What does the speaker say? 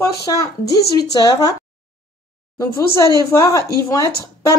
Prochain, 18 h. Donc vous allez voir, ils vont être pas